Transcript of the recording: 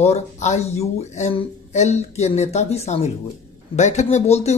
और IUML के नेता भी शामिल हुए। बैठक में बोलते